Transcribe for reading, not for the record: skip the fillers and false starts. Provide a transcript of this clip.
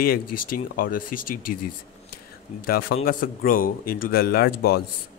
Pre-existing or the cystic disease. The fungus grow into the large balls.